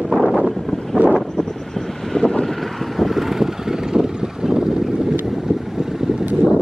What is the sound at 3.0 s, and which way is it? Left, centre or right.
Vehicle, centre.